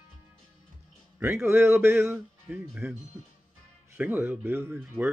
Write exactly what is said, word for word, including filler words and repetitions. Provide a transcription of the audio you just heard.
Drink a little bit, evening. Sing a little bit, work.